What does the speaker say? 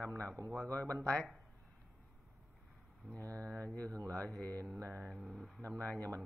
Năm nào cũng có gói bánh tét. Như thường lệ thì năm nay nhà mình.